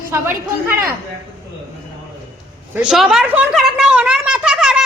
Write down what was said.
সবারই ফোন খারাপ, সবার ফোন খারাপ না, ওনার মাথা খারাপ।